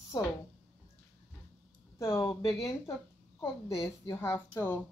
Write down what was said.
So to begin to cook this, you have to